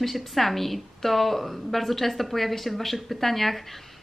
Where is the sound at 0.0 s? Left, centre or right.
Centre.